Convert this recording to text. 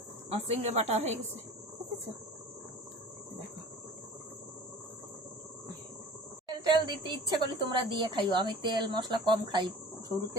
আমার চিংড়ি বাটা হয়ে গেছে, ঠিক আছে? দেখো, তেল তেল দিতে ইচ্ছে করলে তোমরা দিয়ে খাইও, আমি তেল মশলা কম খাই শুরুতে।